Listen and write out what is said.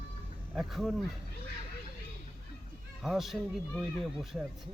এখন হাওয়া সঙ্গীত বই নিয়ে বসে আছি।